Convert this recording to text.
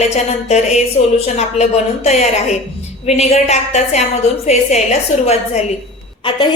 त्याच्यानंतर हे सोल्युशन आपलं बनवून तयार आहे. विनेगर टाकताच यामधून फेस यायला सुरुवात झाली. आता हे